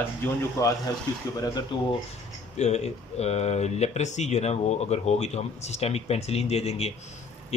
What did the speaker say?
जो जो कॉज है उसकी, उसके ऊपर अगर तो वो लेप्रसी जो है ना वो अगर होगी तो हम सिस्टमिक पेनिसिलिन दे देंगे।